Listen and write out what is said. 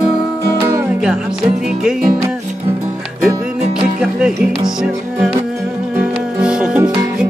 كاع رجال اللي كاين بنت لك على هشام.